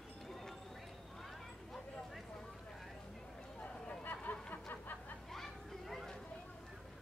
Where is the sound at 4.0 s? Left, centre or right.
Left.